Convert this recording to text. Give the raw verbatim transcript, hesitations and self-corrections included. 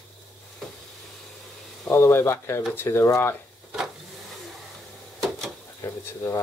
All the way back over to the right, back over to the left.